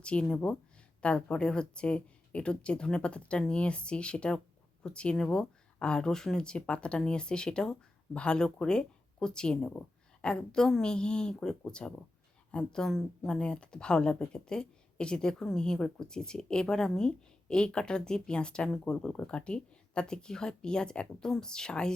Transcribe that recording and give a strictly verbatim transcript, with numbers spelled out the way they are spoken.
কুচিয়ে নেব। তারপরে হচ্ছে একটু যে ধনে পাতাটা নিয়ে এসেছি সেটাও কুচিয়ে নেব, আর রসুনের যে পাতাটা নিয়ে এসেছি সেটাও ভালো করে কুচিয়ে নেব, একদম মিহি করে কুচাবো, একদম মানে ভালো লাগবে খেতে। এই যে দেখুন মিহি করে কুচিয়েছি। এবার আমি এই কাটার দিয়ে পেঁয়াজটা আমি গোল গোল করে কাটি, তাতে কি হয় পেঁয়াজ একদম সাইজ।